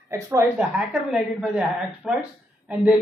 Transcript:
Exploits, the hacker will identify the exploits and they